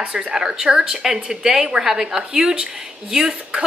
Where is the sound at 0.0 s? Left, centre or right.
Centre.